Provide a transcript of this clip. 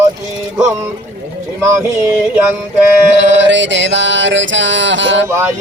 శ్రీమహీయంతే. దేవారుచాః.